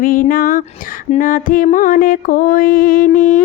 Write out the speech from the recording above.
વિના નથી મને કોઈની.